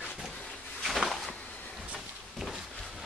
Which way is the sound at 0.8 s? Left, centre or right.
Centre.